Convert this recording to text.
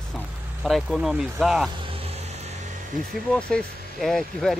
Para economizar. E se vocês tiverem